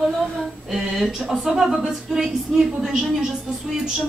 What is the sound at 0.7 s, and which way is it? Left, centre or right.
A woman's voice, centre.